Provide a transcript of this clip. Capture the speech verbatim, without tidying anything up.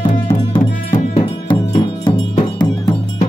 (no speech)